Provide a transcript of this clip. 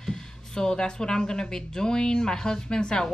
So that's what I'm gonna be doing. My husband's at